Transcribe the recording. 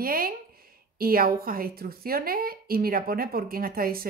Y agujas e instrucciones. Y mira, pone por quién está diseñado.